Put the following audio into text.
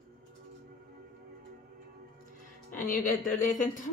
And you get to listen to